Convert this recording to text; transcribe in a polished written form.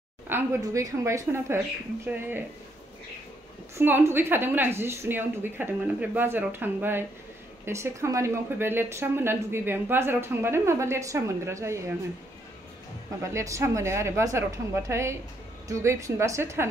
आंबो दुगैखांबाय सनाफोर, ओमफ्राय फुङावनो दुगैखादोंमोन आं, जि सुनायावनो दुगैखादोंमोन। ओमफ्राय बाजाराव थांबाय, एसे खामानि मावफैबाय, लेथ्रा मोननानै दुगैबाय आं। बाजाराव थांबानो माबा लेथ्रा मोनग्रा जायो आङो, माबा लेथ्रा मोनो आरो बाजाराव थांबाथाय दुगैफिनबासो थानो।